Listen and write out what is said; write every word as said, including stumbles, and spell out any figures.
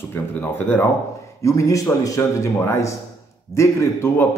Supremo Tribunal Federal, e o ministro Alexandre de Moraes decretou a